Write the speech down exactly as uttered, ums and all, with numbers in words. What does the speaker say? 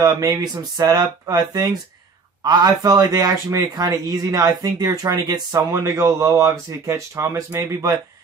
Uh, maybe some setup uh, things. I, I felt like they actually made it kind of easy. Now, I think they were trying to get someone to go low, obviously to catch Thomas maybe, but